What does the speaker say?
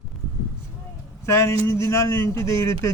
Sir, ఇన్ని దినాలు నేను ఇంటి దగ్గర.